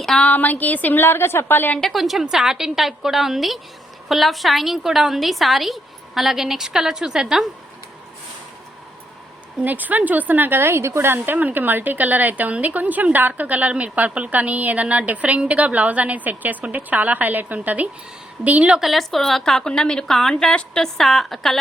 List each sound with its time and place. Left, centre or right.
0.2 s a woman's voice: left
1.8 s a woman's voice: centre
9.6 s a woman's voice: right
10.6 s a woman's voice: right
11.3 s a woman's voice: right
18.8 s a woman's voice: centre
21.0 s a woman's voice: centre